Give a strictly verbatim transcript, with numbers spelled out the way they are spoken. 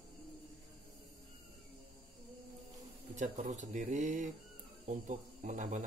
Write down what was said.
Pijat perut sendiri untuk menambah